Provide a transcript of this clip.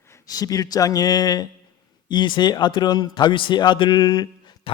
11장에 이새의 아들은 다윗의 아들.